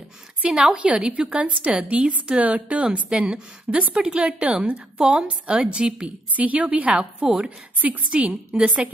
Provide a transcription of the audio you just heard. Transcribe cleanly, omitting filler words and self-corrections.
See now here, if you consider these terms, then this particular term forms a GP. See here we have 4, 16 in the second.